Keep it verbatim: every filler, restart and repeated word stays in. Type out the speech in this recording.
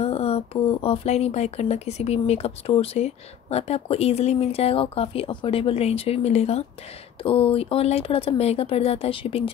आप ऑफलाइन ही बाय करना किसी भी मेकअप स्टोर से, वहाँ पे आपको ईज़िली मिल जाएगा और काफ़ी अफोर्डेबल रेंज में भी मिलेगा। तो ऑनलाइन थोड़ा सा महंगा पड़ जाता है, शिपिंग।